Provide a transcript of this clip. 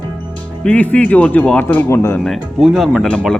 PC George വാർത്തകൾ കൊണ്ട് തന്നെ പൂഞ്ഞാർ മണ്ഡലം വളരെ.